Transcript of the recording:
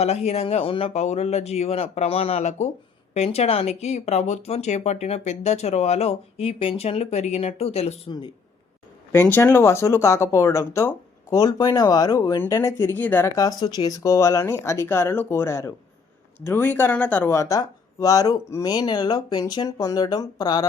బలహీనంగా ఉన్న పౌరుల జీవన ప్రమాణాలకు పెంచడానికి ప్రభుత్వం చేపట్టిన పెద్ద చొరవలో ఈ పెన్షన్లు పెరిగినట్టు తెలుస్తుంది. పెన్షన్లు వసూలు కాకపోవడంతో కోల్పోయిన వారు వెంటనే తిరిగి దరఖాస్తు చేసుకోవాలని అధికారులు కోరారు. ధృవీకరణ తర్వాత వారు మే నెలలో పెన్షన్ పొందడం.